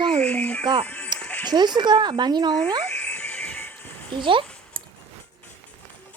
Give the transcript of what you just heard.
누르니까 조회수가 많이 나오면 이제.